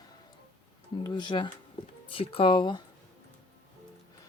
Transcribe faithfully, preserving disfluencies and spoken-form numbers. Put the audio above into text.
Дуже цікаво.